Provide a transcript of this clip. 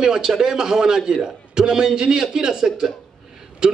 Wa Chadema hawana ajira. Tuna mainjinia kila sekta.